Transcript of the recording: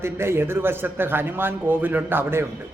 എതിർവശത്ത് ഹനുമാൻ കോവിലുണ്ട്, അവിടെയുണ്ട്.